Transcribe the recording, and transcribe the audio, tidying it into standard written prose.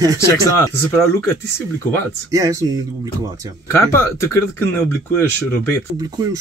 Čak samo, to se pravi, Luka, ti si oblikovalec. Ja, jaz sem oblikovalec, ja. Kaj pa takrat, ko ne oblikuješ robet? Oblikujem.